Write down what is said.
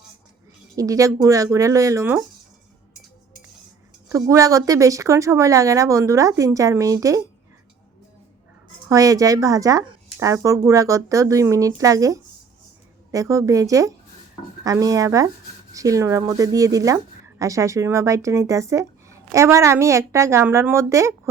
ইডিটা গুঁড়া করে লয়ে এলাম। তো গুঁড়া করতে বেশিক্ষণ সময় লাগে না বন্ধুরা, 3-4 মিনিটেই হয়ে যায় ভাজা। তারপর গুঁড়া করতেও 2 মিনিট লাগে। দেখো ভেজে আমি আবার শিলনোড়ার মধ্যে দিয়ে দিলাম, আর শাশুড়ি মা বাইটটা নিতেছে। এবার আমি একটা গামলার মধ্যে।